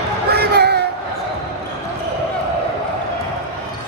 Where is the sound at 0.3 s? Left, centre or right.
Right.